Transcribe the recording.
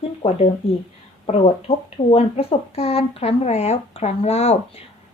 ขึ้นกว่าเดิมอีก โปรดทบทวนประสบการณ์ครั้งแล้วครั้งเล่า